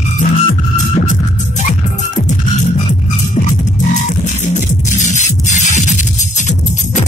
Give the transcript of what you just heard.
(no speech)